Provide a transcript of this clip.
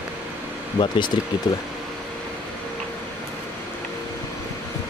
Buat listrik gitulah.